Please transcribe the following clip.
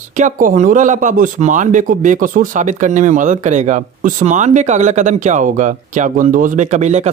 क्या कोहनूर अलप अब उस्मान बे को बेकसूर साबित करने में मदद करेगा? उस्मान बे का अगला कदम क्या होगा? क्या गुंदोज बे कबीले का